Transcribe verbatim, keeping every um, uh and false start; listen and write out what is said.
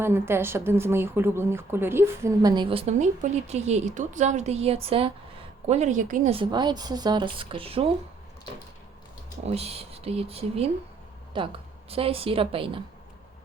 У мене теж один з моїх улюблених кольорів. Він в мене і в основній палітрі є, і тут завжди є. Це колір, який називається, зараз скажу. Ось, здається, він. Так, це Сіра Пейна.